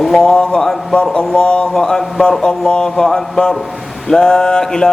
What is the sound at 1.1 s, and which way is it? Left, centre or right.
Mantra, centre.